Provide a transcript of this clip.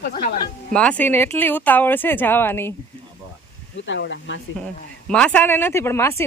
માસીને એટલી ઉતાવળ છે જવાની. ઉતાવળા માસી. માસાને નથી પણ માસી.